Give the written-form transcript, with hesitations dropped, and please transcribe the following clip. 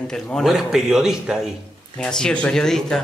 Vos eras periodista ahí. Me hacía el periodista.